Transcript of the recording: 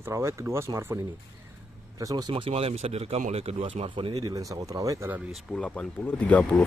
Ultrawide kedua smartphone ini. Resolusi maksimal yang bisa direkam oleh kedua smartphone ini di lensa ultrawide ada di 1080 30